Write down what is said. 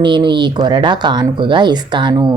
నేను ఈ కొరడా కానుకగా ఇస్తాను.